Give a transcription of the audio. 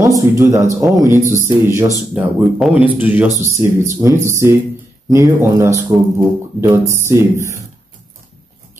Once we do that, all we need to say is just that all we need to do is just to save it. We need to say new underscore book dot save.